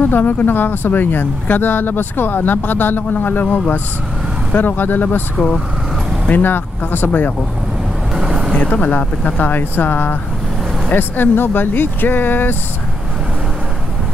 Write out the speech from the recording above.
Dami ko nakakasabay niyan. Kada labas ko, napakadalang ko lang lumabas. Pero kada labas ko, may nakakasabay ako. Ito, malapit na tayo sa SM Novaliches.